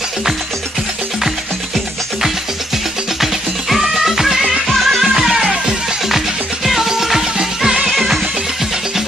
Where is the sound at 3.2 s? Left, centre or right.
Centre.